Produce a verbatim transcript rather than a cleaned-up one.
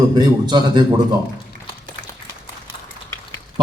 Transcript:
ஒரு பெரிய உற்சாகத்தை கொடுக்கும்.